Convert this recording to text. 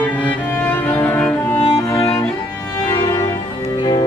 (no speech)